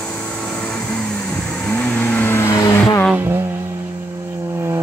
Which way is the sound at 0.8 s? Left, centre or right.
Centre.